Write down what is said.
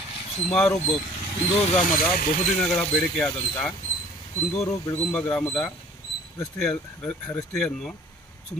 ಸುಮಾರು ಕುಂದೂರು ಗ್ರಾಮದ ಬಹುದಿನಗಳ ಬೇಡಿಕೆಯಾದಂಥ ಕುಂದೂರು ಬೆಳಗುಂಬ ಗ್ರಾಮದ ರಸ್ತೆಯನ್ನು.